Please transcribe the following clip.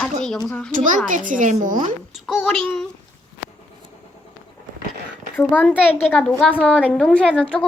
아직 영상 두 번째 치젤몬 꼬링. 두 번째 액기가 녹아서 냉동실에서 조금.